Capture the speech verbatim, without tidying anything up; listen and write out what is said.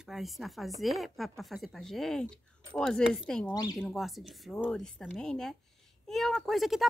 Pra ensinar a fazer, pra, pra fazer pra gente. Ou às vezes tem homem que não gosta de flores também, né? E é uma coisa que dá.